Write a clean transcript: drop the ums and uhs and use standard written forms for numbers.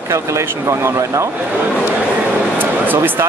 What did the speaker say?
Calculation going on right now. So we start.